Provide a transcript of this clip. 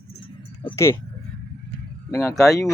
Okey. Dengan kayu.